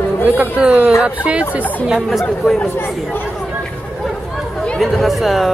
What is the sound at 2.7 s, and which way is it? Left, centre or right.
Speech, left.